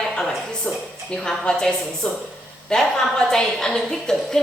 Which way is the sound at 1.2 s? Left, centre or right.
Centre.